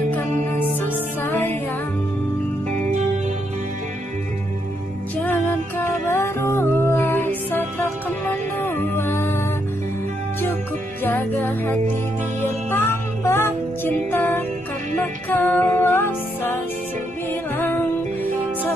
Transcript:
Karena su sayang. Jangan kau berulah, sa tra akan mendua. Cukup jaga hati biar tambah cinta. Karena kalau sa su bilang, sa.